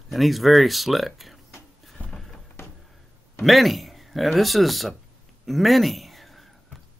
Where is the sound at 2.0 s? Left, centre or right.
Left.